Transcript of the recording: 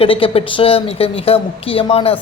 கிடைக்கப்பெற்ற மிக மிக முக்கியமான.